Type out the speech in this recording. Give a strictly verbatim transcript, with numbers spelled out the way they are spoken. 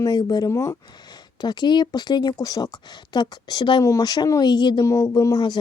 Ми їх беремо. Так, і останній кусок. Так, сідаємо в машину і їдемо в магазин.